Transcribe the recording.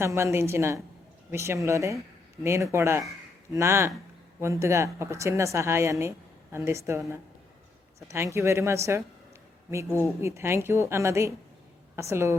సంబంధించిన విషయంలోనే నేను కూడా నా వంతుగా ఒక చిన్న సహాయాన్ని అందిస్తూ ఉన్నా. So thank you very much sir. మీకు ఈ thank you అన్నది అసలు.